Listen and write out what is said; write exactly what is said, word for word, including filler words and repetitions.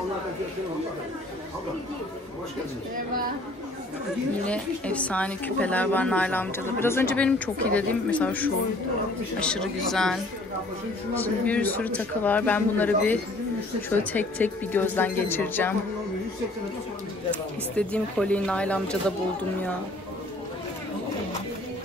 Yine efsane küpeler var Nail amcada. Biraz önce benim çok iyi dediğim mesela şu aşırı güzel. Şimdi bir sürü takı var. Ben bunları bir şöyle tek tek bir gözden geçireceğim. İstediğim kolyeyi Nail amcada buldum ya.